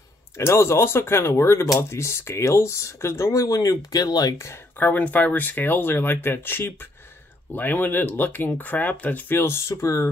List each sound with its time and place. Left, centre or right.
0.4 s speech: left
4.7 s speech: left